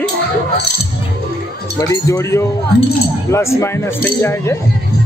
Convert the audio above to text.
બધી જોડીઓ plus minus થઈ જાય છે.